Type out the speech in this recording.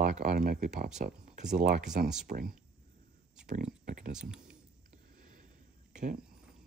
Lock automatically pops up because the lock is on a spring mechanism. Okay.